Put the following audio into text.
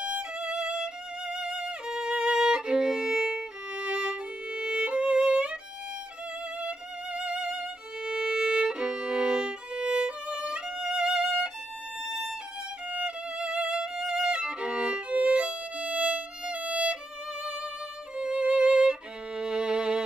(no speech)